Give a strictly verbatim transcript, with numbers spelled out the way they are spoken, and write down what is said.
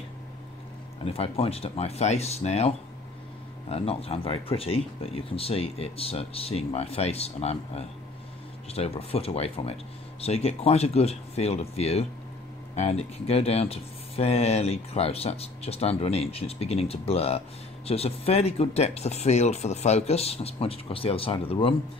And if I point it at my face now, uh, not that I'm very pretty, but you can see it's uh, seeing my face, and I'm uh, just over a foot away from it. So you get quite a good field of view, and it can go down to fairly close. That's just under an inch, and it's beginning to blur. So it's a fairly good depth of field for the focus. Let's point it across the other side of the room.